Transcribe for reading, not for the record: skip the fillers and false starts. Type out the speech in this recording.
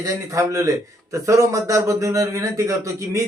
त्यांनी थांबलेलो आहे. तर सर्व मतदार बंधूंना विनंती करतो की मी.